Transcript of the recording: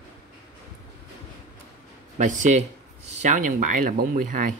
Bài C, 6 nhân 7 là 42.